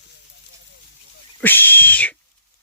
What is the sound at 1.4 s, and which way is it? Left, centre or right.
Dog, centre.